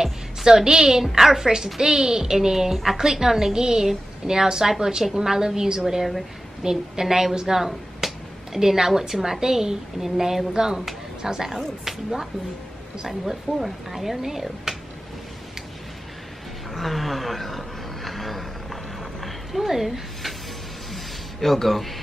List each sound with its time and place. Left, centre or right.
0.5 s a woman's voice: right
10.5 s a woman's voice: right; by 14.8 s centre
16.7 s a sound: centre